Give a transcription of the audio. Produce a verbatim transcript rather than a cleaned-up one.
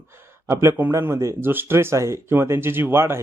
आपल्या कोंबड्यांमध्ये जो स्ट्रेस आहे किंवा त्यांची जी वाढ आहे.